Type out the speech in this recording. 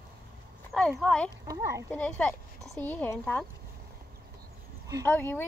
Oh, hi. Oh, hi. Didn't expect to see you here in town. Oh, you really